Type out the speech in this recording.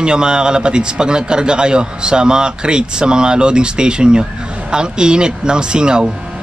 Nyo mga kalapatids, pag nagkarga kayo sa mga crates, sa mga loading station nyo, ang init ng singaw.